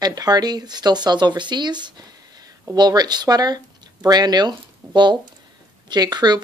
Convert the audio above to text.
Ed Hardy still sells overseas. A Woolrich sweater, brand new, wool. J. Crew.